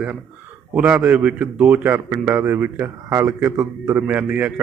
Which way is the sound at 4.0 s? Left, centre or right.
Right.